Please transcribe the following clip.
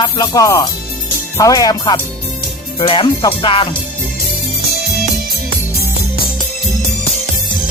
ครับ แล้วก็ power amp ขับ แหลมกับกลาง